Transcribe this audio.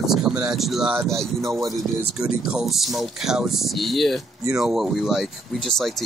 Coming at you live at, you know what it is, Goodie Cold Smokehouse. Yeah. You know what we like. We just like to